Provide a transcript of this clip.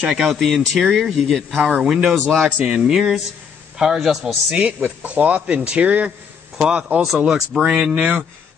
Check out the interior. You get power windows, locks, and mirrors. Power adjustable seat with cloth interior. Cloth also looks brand new.